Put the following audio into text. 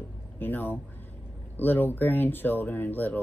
You know, little grandchildren, little.